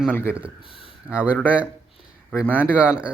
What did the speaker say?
നൽകരുത്. അവരുടെ റിമാൻഡ്.